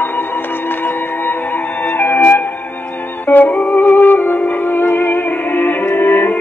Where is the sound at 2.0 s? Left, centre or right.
Left.